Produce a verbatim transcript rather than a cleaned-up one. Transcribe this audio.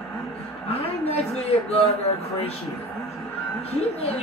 I'm not the Gaga Christian. He.